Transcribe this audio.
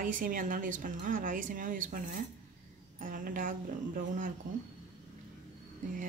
ராகி சேமியா இருந்தாலும் யூஸ் பண்ணலாம். நான் ராகி சேமியாவும் யூஸ் பண்ணுவேன். அது நல்லா டார்க் ப்ரௌனாக இருக்கும். நீங்கள்.